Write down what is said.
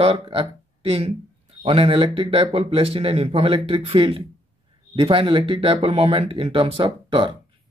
Torque acting on an electric dipole placed in an uniform electric field. Define electric dipole moment in terms of torque.